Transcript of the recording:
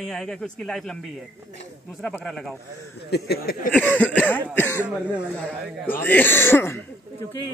नहीं आएगा कि उसकी लाइफ लंबी है, दूसरा बकरा लगाओ। क्योंकि।